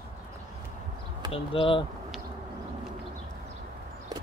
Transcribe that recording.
And